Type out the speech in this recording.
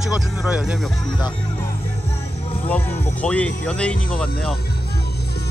찍어주느라 여념이 없습니다. 누가 보면 뭐 거의 연예인인 것 같네요.